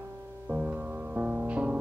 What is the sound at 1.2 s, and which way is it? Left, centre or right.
Music, right.